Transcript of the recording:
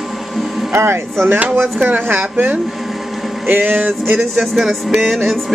Alright, so now what's going to happen is it is just going to spin and spin.